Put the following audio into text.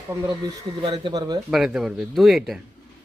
15-20 KG বাড়াইতে পারবে। বাড়াতে পারবে। দুই এটা।